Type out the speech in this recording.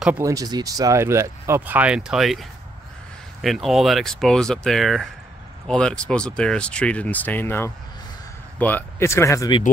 Couple inches each side with that up high and tight, and all that exposed up there, all that exposed up there is treated and stained now. But it's gonna have to be